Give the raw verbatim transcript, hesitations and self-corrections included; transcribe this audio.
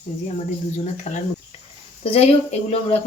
যে আমাদের দুজনের থালার মধ্যে। তো যাই হোক, এগুলো আমরা এখন।